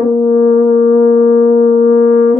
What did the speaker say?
(no speech)